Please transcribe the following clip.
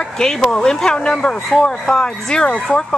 Gable, impound number 45045.